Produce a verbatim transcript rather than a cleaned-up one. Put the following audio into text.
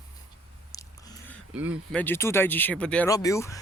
Mm, Będzie tutaj dzisiaj będę robił.